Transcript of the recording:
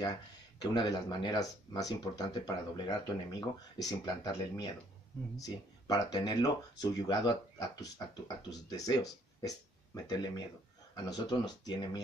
Que una de las maneras más importantes para doblegar a tu enemigo es implantarle el miedo, ¿sí? Para tenerlo subyugado a tus deseos, es meterle miedo. A nosotros nos tiene miedo.